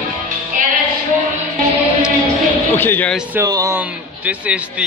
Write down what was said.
Okay guys, so this is the